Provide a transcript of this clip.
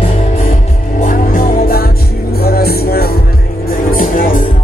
Well, I don't know about you, but I swear my name is no.